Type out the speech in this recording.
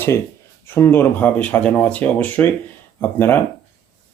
সুন্দরভাবে সাজানো আছে। অবশ্যই আপনারা।